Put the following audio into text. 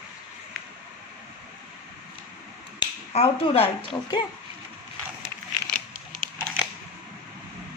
How to write, okay?